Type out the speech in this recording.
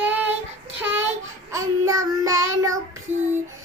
K, L, M, N, O, P.